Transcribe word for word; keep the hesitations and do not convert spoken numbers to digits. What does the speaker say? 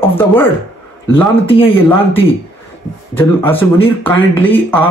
Of the world. लानती हैं ये, लानती। General Asim Munir, kindly आप।